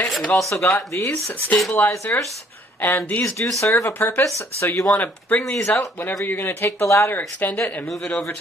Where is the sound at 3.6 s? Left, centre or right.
Left.